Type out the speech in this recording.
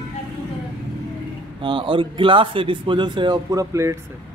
हाँ, और गिलास है, डिस्पोजल है और पूरा प्लेट्स है।